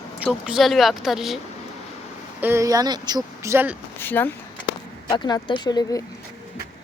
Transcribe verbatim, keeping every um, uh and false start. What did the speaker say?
Çok güzel bir aktarıcı. Ee, yani çok güzel filan. Bakın hatta şöyle bir.